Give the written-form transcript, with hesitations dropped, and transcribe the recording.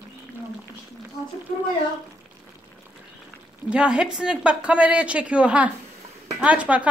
Açıp durma ya. Ya hepsini bak kameraya çekiyor ha. Aç bak.